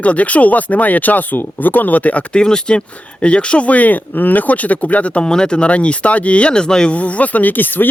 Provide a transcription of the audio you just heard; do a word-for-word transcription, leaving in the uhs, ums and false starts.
Якщо у вас немає часу виконувати активності, якщо ви не хочете купляти там монети на ранній стадії, я не знаю, у вас там якісь свої.